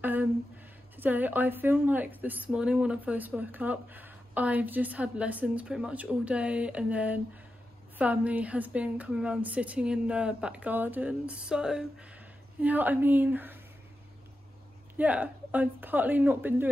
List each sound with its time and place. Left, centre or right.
0.0 s a sound: centre
0.9 s a woman's voice: centre
15.0 s a woman's voice: centre